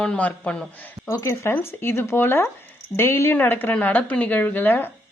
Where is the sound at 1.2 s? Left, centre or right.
Left.